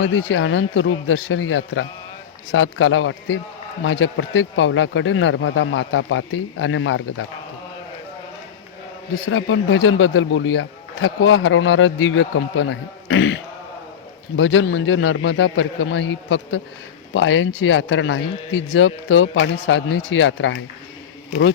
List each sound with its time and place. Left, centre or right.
0.0 s speech: left
9.2 s speech: left